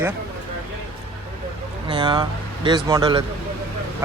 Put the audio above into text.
છે અને આ બેઝ મોડલ જ.